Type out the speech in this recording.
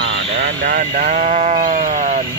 เดินเดินเดิน